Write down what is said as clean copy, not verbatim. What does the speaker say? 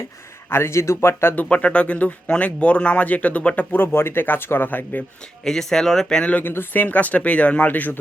আর এই যে দুপাট্টাটাও কিন্তু অনেক বড় নামাজি একটা দুপাট্টা, পুরো বডিতে কাজ করা থাকবে। এই যে স্যালোয়ারের প্যানেলও কিন্তু সেম কাজটা পেয়ে যাবেন মাল্টি সুতো।